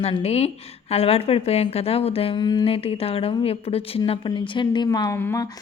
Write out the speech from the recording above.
అండి. అలవాటు పడిపోయాం కదా ఉదయం టీ తాగడం. ఎప్పుడు చిన్నప్పటి నుంచి అండి మా అమ్మ.